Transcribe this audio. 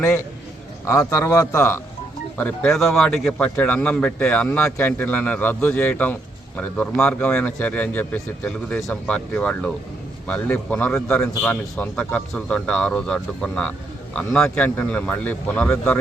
ఆ తర్వాత మరి పేదవాడికి పట్టెడు అన్నం పెట్టే అన్నా క్యాంటీన్లను రద్దు చేయటం మరి దుర్మార్గమైన చర్య అని చెప్పేసి తెలుగుదేశం పార్టీ వాళ్ళు మళ్ళీ పునరుద్ధరించడానికి సొంత ఖర్చులతో ఆ రోజు అడ్డుకున్న అన్నా క్యాంటీన్లు మళ్ళీ.